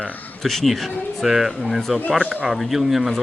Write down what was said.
Точніше, це не зоопарк, а відділення називається.